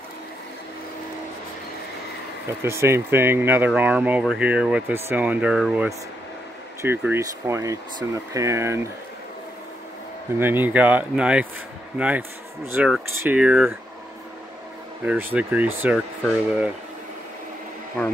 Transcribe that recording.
Got the same thing, another arm over here with a cylinder with two grease points and the pin. And then you got knife zerks here. There's the grease zerk for the arm.